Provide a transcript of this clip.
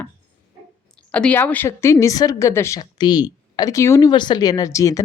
ಅದು ಯಾವ ಶಕ್ತಿ? ನಿಸರ್ಗದ ಶಕ್ತಿ. ಅದಕ್ಕೆ ಯೂನಿವರ್ಸಲ್ ಎನರ್ಜಿ ಅಂತ.